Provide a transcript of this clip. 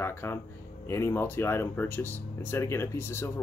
.com. Any multi-item purchase, instead of getting a piece of silverware,